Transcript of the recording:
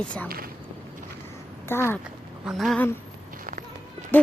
Так, вона.